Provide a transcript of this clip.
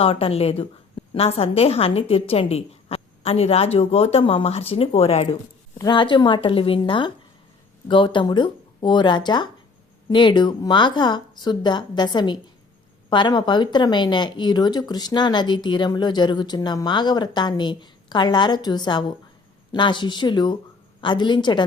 కావటం లేదు. నా సందేహాన్ని తీర్చండి అని రాజు గౌతమ మహర్షిని కోరాడు. రాజు మాటలు విన్న గౌతముడు, ఓ రాజా, నేడు మాఘ శుద్ధ దశమి. పరమ పవిత్రమైన ఈరోజు కృష్ణానదీ తీరంలో జరుగుతున్న మాఘవ్రతాన్ని కళ్ళారా చూశావు. నా శిష్యులు అదిలించడం.